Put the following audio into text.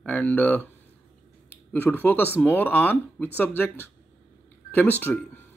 And you should focus more on which subject? Chemistry.